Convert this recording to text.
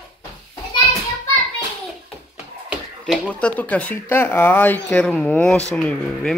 ¿Te gusta tu casita? Ay, qué hermoso, mi bebé.